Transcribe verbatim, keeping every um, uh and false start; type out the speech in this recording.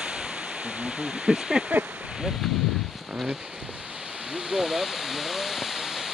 Deux secondes, hein.